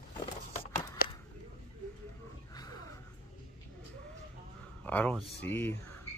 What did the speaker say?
I don't see.